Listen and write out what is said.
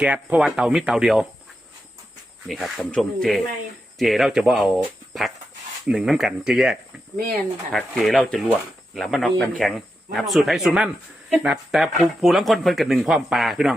ก๊สเพราะว่าเตามีเตาเดียว นี่ครับท่านผู้ชมเจเราจะว่าเอาผักหนึ่งน้ำกันจะแยก แม่นค่ะ ผักเจเราจะลวกแล้วมันออกน้ำแข็งนะครับสูตรไทยสูตรมันนะครับแต่ผู้ลังคนเพิ่นกับหนึ่งความปลาพี่น้อง